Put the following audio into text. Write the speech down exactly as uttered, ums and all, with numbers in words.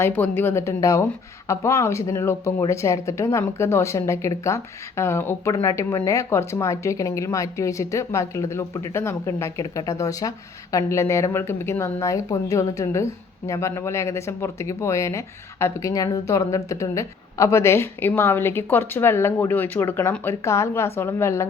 പൊന്തി വന്നിട്ടുണ്ടാവും. അപ്പോൾ ആവശ്യത്തിനുള്ള ഉപ്പും കൂടെ ചേർത്തിട്ട് നമുക്ക് ദോശ ഉണ്ടാക്കിയെടുക്കാം. ഉപ്പിടണാട്ടി മുന്നേ കുറച്ച് മാറ്റി വെക്കണമെങ്കിൽ മാറ്റി വെച്ചിട്ട് ബാക്കിയുള്ളതിൽ ഉപ്പിട്ടിട്ട് നമുക്ക് ഉണ്ടാക്കിയെടുക്കാം കേട്ടോ ദോശ. കണ്ടില്ലേ, നേരം വെളുക്കുമ്പോഴേക്കും നന്നായി പൊന്തി വന്നിട്ടുണ്ട്. ഞാൻ പറഞ്ഞ പോലെ ഏകദേശം പുറത്തേക്ക് പോയേനെ. അപ്പോഴേക്കും ഞാനിത് തുറന്നെടുത്തിട്ടുണ്ട്. അപ്പോൾ അതേ ഈ മാവിലേക്ക് കുറച്ച് വെള്ളം കൂടി ഒഴിച്ച് കൊടുക്കണം. ഒരു കാൽ ഗ്ലാസോളം വെള്ളം.